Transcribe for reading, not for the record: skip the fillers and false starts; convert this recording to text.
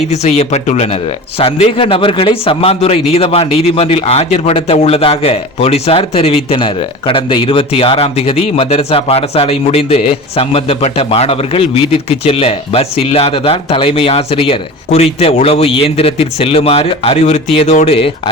கைது செய்யப்பட்டுள்ளனர். சந்தேக நபர்களை சம்மாந்துறை நீதவான் நீதிமன்றில் ஆஜர்படுத்த உள்ளதாக போலீசார் தெரிவித்தனர். கடந்த 26ஆம் தேதி மதரசா பாடசாலை முடிந்து சம்பந்தப்பட்ட மாணவர்கள் வீட்டிற்கு செல்ல பஸ் இல்லாததால் தலைமை ஆசிரியர் குறித்த உளவு இயந்திரத்தில் செல்லுமாறு அறிவுறுத்தியதோடு